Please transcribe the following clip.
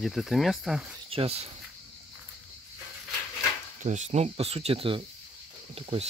Это место сейчас. То есть, ну, по сути, это такой.